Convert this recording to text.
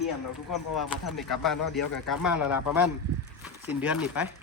เงียบเนาะทุกคน เพราะว่าบ่ทันได้กลับมาเนาะ เดี๋ยวก็กลับมาแล้วล่ะ ประมาณสิ้นเดือนนี่ไป